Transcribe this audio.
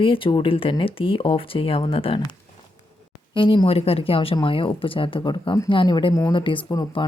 ചൂടിൽ തന്നെ തീ ഓഫ് ചെയ്യാവുന്നതാണ്. ഇനി മോരുകറിക്ക് ആവശ്യമായ ഉപ്പ് ചേർത്ത് കൊടുക്കാം. ഞാനിവിടെ 3 ടീസ്പൂൺ ഉപ്പാണ്.